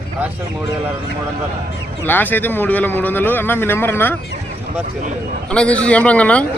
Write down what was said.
Last 3300. Last అయితే 3300. అన్న, మీ number అన్న? నెంబర్ తెలియదు. అన్న, ఇది వచ్చేసి ఏం రంగు అన్న?